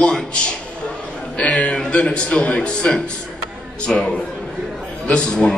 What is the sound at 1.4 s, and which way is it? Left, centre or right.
A man's voice, left.